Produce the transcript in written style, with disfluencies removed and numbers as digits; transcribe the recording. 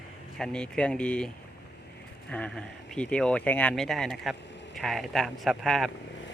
คันนี้เครื่องดีPTO ใช้งานไม่ได้นะครับ ขายตามสภาพ